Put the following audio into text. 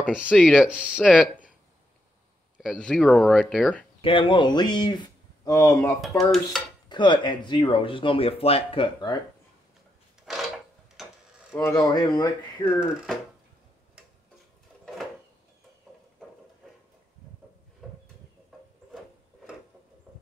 You can see that's set at 0 right there. Okay, I'm going to leave my first cut at 0. It's just going to be a flat cut, right? I'm going to go ahead and make sure.